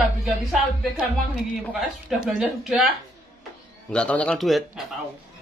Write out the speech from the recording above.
Nggak bisa pegang uang nih, pokoknya sudah belanja sudah. Nggak tahu nyekel duit. Nggak tahu.